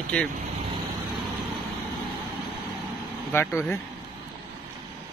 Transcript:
के बाटो है।